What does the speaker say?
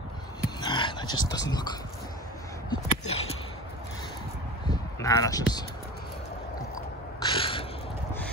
Nah, that just doesn't look. Nah, that's just.